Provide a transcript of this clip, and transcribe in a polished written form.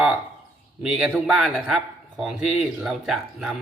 มีกันทุกบ้านแหละครับ ของที่เราจะนำ